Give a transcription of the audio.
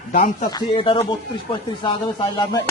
দাম চাচ্ছি এটারও 32-35 টাকা যাবে, চাইলে আপনার।